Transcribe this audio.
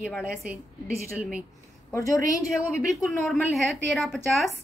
ये वाला ऐसे डिजिटल में, और जो रेंज है वो भी बिल्कुल नॉर्मल है, 1350।